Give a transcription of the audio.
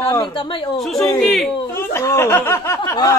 Daming kamay, oh. Suzuki! 2, 1.